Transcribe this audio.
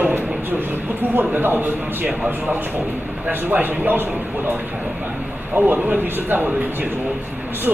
就是不突破你的道德底线而去当宠物，但是外神要求你突破道德底线怎么办？而我的问题是在我的理解中，社。